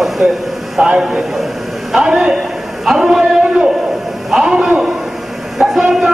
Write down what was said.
వస్తే సాయం చేస్తారు. కానీ 60 ఏళ్ళు 6 దశాబ్దాలు.